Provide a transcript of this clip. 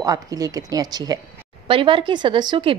आपके लिए कितनी अच्छी है। परिवार के सदस्यों के